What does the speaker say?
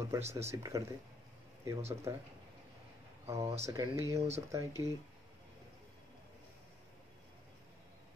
पर शिफ्ट कर दे, ये हो सकता है। और सेकेंडली ये हो सकता है कि।